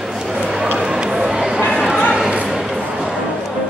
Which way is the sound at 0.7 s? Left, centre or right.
Centre.